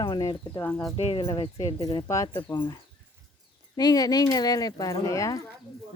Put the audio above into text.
ஒன்று எடுத்துகிட்டு வாங்க, அப்படியே இதில் வச்சு எடுத்துக்கிறேன். பார்த்து போங்க. நீங்கள் வேலையை பாருங்கய்யா.